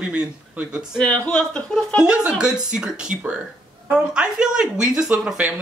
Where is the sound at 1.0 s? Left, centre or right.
Centre.